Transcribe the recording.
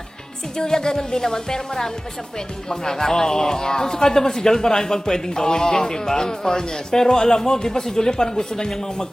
Si Julia ganun din naman, pero marami pa siyang pwedeng gawin Pangarap. sa career Oo. niya. Kung sa naman si Gerald, marami pang pwedeng gawin din, di ba? In fairness. Pero alam mo, di ba si Julia parang gusto na niyang mag